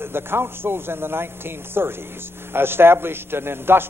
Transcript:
The councils in the 1930s established an industrial